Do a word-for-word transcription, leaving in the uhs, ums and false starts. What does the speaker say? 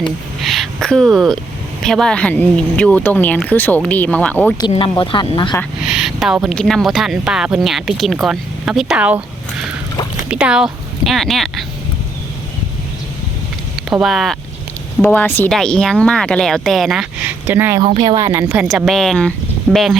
คือแพรว่าหันอยู่ตรงเนี้ยคือโชคดีมากว่าโอ้กินนำบ่ทันนะคะ เต่าเพิ่นกินนำบ่ทันปลาเพิ่นหยาดไปกินก่อน เอาพี่เต่า พี่เต่าเนี่ยเนี่ย เพราะว่า บ่ว่าสีใดอีหยังมากก็แล้วแต่นะ เจ้านายของแพรว่านั้นเพิ่นจะแบ่งแบ่ง